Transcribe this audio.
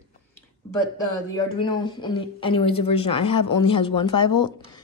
But the Arduino, only, anyways, the version I have only has one 5 volt.